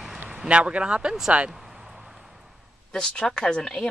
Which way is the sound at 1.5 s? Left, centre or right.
Centre.